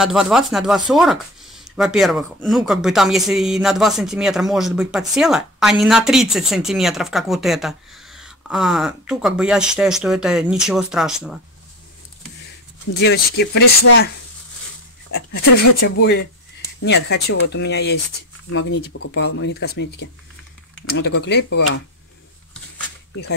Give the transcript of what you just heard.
На 2,20, на 2,40, во-первых, ну, как бы там, если и на 2 сантиметра, может быть, подсела, а не на 30 сантиметров, как вот это, то, как бы, я считаю, что это ничего страшного. Девочки, пришла отрывать обои. Нет, хочу, вот у меня есть, в Магните покупала, в Магнит Косметики. Вот такой клей ПВА. И